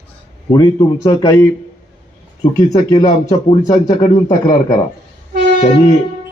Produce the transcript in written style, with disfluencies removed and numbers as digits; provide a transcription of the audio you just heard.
कुणी तुमचं काही चुकीचं केलं, आमच्या पोलिसांच्याकडे येऊन तक्रार करा. त्यांनी.